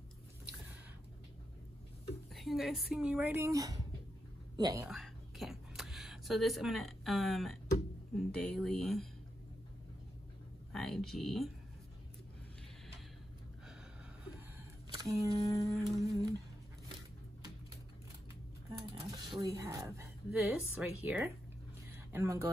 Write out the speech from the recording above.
Can you guys see me writing? Yeah. Okay. So this, I'm gonna daily IG, and I actually have this right here, and I'm gonna go